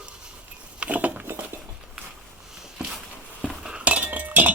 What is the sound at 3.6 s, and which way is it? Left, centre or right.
Clink, centre.